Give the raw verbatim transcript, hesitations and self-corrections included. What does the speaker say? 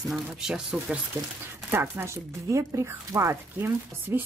Вообще суперски. Так, значит, две прихватки с